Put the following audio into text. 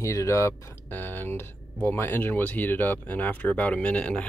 Heated up, and well, my engine was heated up, and after about a minute and a